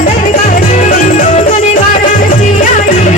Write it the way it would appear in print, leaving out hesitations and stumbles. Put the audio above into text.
दरबारी, म्हणे वाराणसी आई.